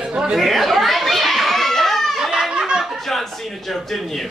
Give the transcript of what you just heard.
Yeah? Yeah, you wrote the John Cena joke, didn't you?